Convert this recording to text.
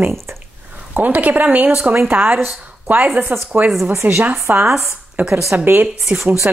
Conta aqui pra mim nos comentários quais dessas coisas você já faz. Eu quero saber se funciona.